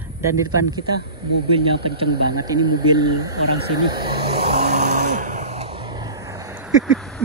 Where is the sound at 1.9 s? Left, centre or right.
Centre.